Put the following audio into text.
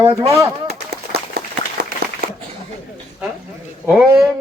वाजवा. ओम.